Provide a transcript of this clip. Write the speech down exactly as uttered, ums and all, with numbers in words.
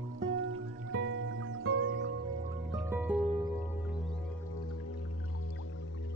(no speech)